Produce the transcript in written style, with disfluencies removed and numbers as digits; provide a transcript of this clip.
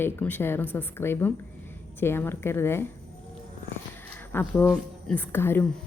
ലൈക്കും ഷെയറും സബ്സ്ക്രൈബും ചെയ്യാൻ മറക്കരുതേ. അപ്പോൾ നിസ്കാരവും.